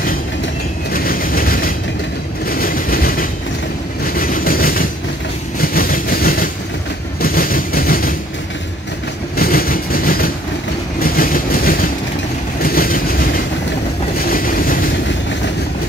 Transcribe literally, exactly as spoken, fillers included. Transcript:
(no speech)